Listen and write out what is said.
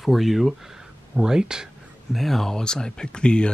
For you right now as I pick the